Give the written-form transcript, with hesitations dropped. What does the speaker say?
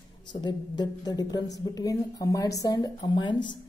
So the difference between amides and amines.